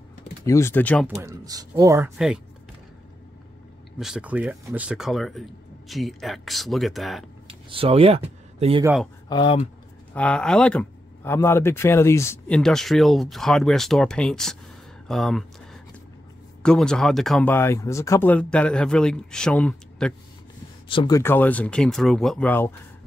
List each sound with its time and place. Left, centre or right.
0.5 s speech: centre
1.0 s speech: centre
2.1 s speech: centre
4.0 s speech: centre
7.4 s speech: right
9.3 s speech: left
10.1 s speech: centre
20.9 s speech: left
21.2 s speech: centre